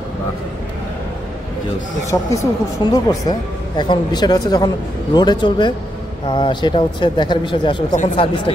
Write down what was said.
সব কিছু খুব সুন্দর করছে। এখন বিষয়টা হচ্ছে যখন রোডে চলবে সেটা হচ্ছে দেখার বিষয় যে আসলে তখন সার্ভিসটা।